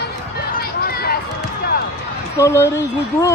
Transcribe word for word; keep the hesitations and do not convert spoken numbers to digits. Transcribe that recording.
Come on, Cassie, let's go. Let's go, ladies. We grew.